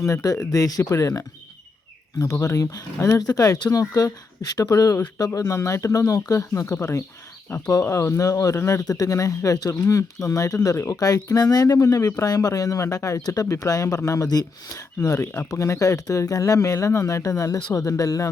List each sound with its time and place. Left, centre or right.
0.0 s speech: left
2.3 s speech: left
6.7 s speech: left
8.8 s speech: left